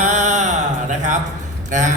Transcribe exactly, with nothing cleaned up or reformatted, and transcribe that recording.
นะครับนะฮะ